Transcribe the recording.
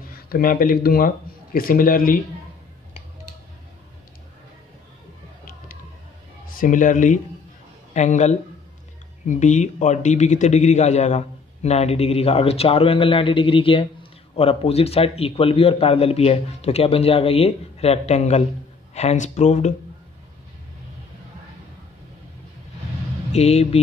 तो मैं यहाँ पे लिख दूंगा कि similarly angle B और डी बी कितने डिग्री का आ जाएगा, 90 डिग्री का। अगर चारों एंगल 90 डिग्री के हैं और opposite side equal भी और पैरेलल भी है तो क्या बन जाएगा ये rectangle. Hence proved A B।